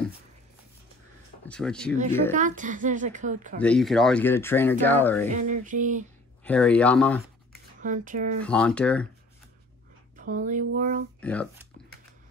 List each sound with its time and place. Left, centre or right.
1.4 s speech: centre
2.3 s speech: right
3.6 s speech: centre
5.3 s speech: right
6.4 s speech: centre
7.8 s speech: right
8.4 s speech: centre
10.1 s speech: right
11.1 s speech: centre